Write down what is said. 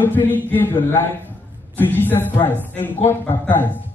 Voluntarily gave your life to Jesus Christ and got baptized.